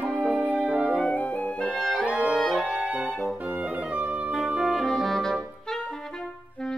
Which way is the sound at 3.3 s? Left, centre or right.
Centre.